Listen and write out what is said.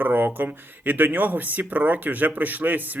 Пророком, і до нього всі пророки вже пройшли свій.